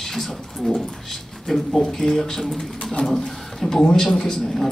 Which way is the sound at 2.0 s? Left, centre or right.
Centre.